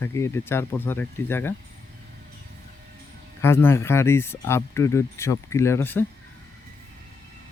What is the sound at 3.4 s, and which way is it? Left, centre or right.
Speech, centre.